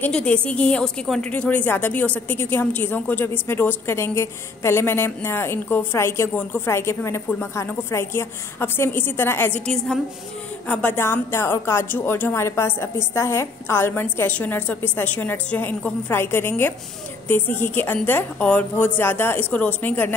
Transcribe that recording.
लेकिन जो देसी घी है उसकी क्वांटिटी थोड़ी ज़्यादा भी हो सकती है, क्योंकि हम चीज़ों को जब इसमें रोस्ट करेंगे, पहले मैंने इनको फ्राई किया, गोंद को फ्राई किया, फिर मैंने फूल मखानों को फ्राई किया। अब सेम इसी तरह as it is हम बादाम और काजू और जो हमारे पास पिस्ता है, almonds, cashew nuts और पिस्ताशियो नट्स जो है, इनको हम फ्राई करेंगे देसी घी के अंदर। और बहुत ज़्यादा इसको रोस्ट नहीं करना।